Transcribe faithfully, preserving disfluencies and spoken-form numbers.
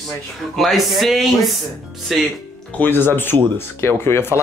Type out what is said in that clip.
Mas, tipo, Mas sem coisa. Ser coisas absurdas, que é o que eu ia falar.